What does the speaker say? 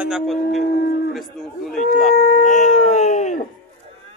Na quanto o preço do leite lá?